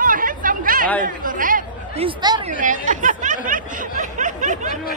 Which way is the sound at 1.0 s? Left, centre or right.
Right.